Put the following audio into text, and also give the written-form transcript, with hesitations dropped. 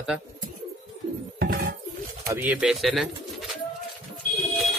था। अब ये बेसन है।